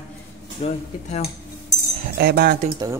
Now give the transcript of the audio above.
Rồi tiếp theo E3 tương tự.